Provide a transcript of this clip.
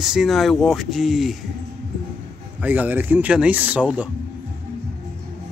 Piscina eu gosto de... Aí, galera, aqui não tinha nem solda.